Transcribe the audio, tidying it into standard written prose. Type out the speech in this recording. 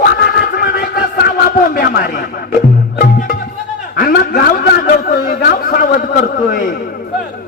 कोणालाच म्हणायचं सावा बोंब्या मारी. आणि मग गाव जागवतोय, गाव सावध करतोय.